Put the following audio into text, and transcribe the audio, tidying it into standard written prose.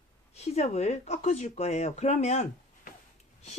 시접을 꺾어 줄 거예요. 그러면